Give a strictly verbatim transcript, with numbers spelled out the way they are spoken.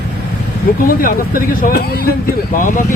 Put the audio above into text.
মুখ্যমন্ত্রী আঠাশ তারিখে সবাই বললেন যে বাবা মাকে।